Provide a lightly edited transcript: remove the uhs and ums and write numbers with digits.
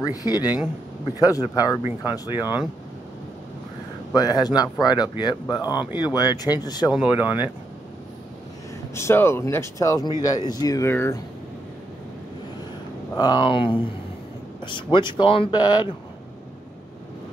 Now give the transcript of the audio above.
Overheating because of the power being constantly on, but it has not fried up yet. But either way, I changed the solenoid on it. So next tells me that is either a switch gone bad.